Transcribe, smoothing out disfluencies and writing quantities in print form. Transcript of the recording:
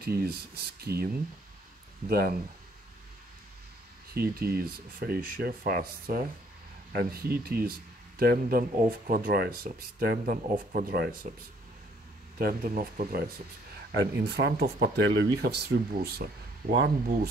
It is skin, then here it is fascia, and here it is tendon of quadriceps, tendon of quadriceps, tendon of quadriceps. And in front of patella we have three bursa. One bursa.